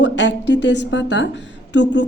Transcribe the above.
একটি তেজপাতা টুকরো।